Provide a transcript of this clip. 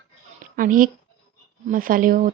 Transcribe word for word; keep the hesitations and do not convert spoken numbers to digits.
आणि हे मसाले.